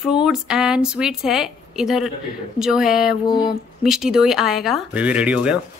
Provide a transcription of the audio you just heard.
Fruits and sweets है इधर जो है वो मिष्टी दोई आएगा। बेबी रेडी हो गया?